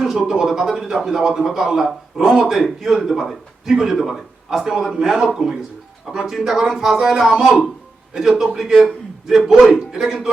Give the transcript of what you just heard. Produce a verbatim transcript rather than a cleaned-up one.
সত্য পথে, তাদেরকে যদি আপনি দাওয়াত দেন, হয়তো আল্লাহ রহমতে কি হয়ে যেতে পারে, ঠিক হয়ে যেতে পারে। আজকে আমাদের মেহনত কমে গেছে। আপনারা চিন্তা করেন, ফাজায়েলে আমল, এই যে তবলিগের যে বই, এটা কিন্তু।